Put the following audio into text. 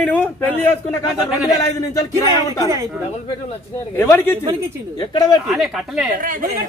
నేను పెళ్లి చేసుకున్న కాంత 2005 నుంచి కిరాయి ఉంటాను. ఎవరికి ఇచ్చిండు? ఎక్కడ పెట్టి కట్టలే.